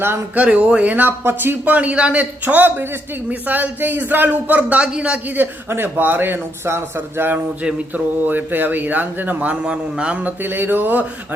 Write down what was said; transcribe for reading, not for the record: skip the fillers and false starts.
એલાન કર્યો, એના પછી પણ ઈરાને 6 બેલિસ્ટિક મિસાઇલ છે ઇઝરાયલ ઉપર દાગી નાખી છે અને ભારે નુકસાન સર્જાયું છે મિત્રો. એટલે હવે ઈરાન છે ને માનવાનું નામ નથી લઈ રહ્યો.